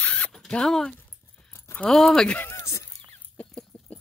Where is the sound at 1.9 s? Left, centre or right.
Centre.